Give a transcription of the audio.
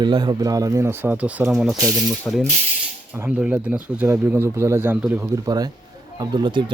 আলহামদুলিল্লাহ রবিল আলমিন, আসসালাতু ওয়াসসালামু আলা সাইয়্যিদুল মুরসালিন। আলহামদুলিল্লাহ, দিনাজপুর জেলার বীরগঞ্জ উপজেলার জামতলী ফকিরপাড়ায় আব্দুল লতিফ।